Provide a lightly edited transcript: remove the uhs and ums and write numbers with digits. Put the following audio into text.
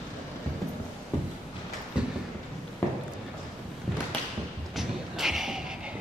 The tree of life.